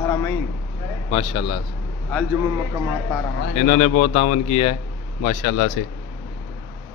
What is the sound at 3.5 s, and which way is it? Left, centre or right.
A man's voice, left.